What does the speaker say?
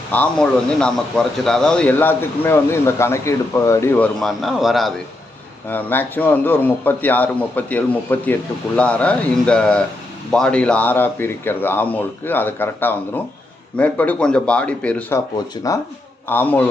ஆமோல் வந்து நாம் குறைச்சிட்டு, அதாவது எல்லாத்துக்குமே வந்து இந்த கணக்கீடு படி வருமானா வராது. மேக்ஸிமம் வந்து ஒரு 36, 37, 38க்குள்ளார இந்த பாடியில் ஆறாக பிரிக்கிறது ஆமோலுக்கு அது கரெக்டாக வந்துடும். மேற்படி கொஞ்சம் பாடி பெருசாக போச்சுன்னா ஆமோல்.